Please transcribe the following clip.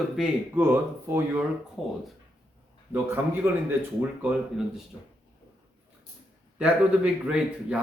Be good for your cold. 너 감기 걸린데 좋을 걸 이런 뜻이죠. That would be great. 야,